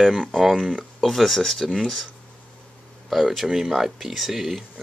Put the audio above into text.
On other systems, by which I mean my PC.